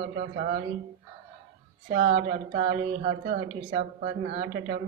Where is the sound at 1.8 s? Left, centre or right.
Right.